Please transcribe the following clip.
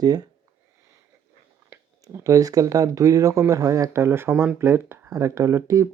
দিয়ে। তো স্কেলটা দুই রকমের হয়, একটা হলো সমান প্লেট আর একটা হলো টি।